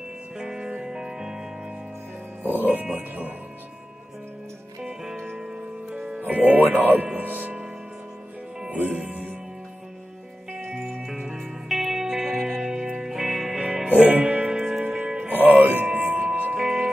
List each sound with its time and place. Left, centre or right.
0.4 s music: centre
2.4 s speech: right
4.8 s music: centre
6.2 s speech: right
8.6 s music: right
10.6 s music: centre
13.8 s music: right
14.2 s music: centre
15.3 s music: right
16.1 s music: centre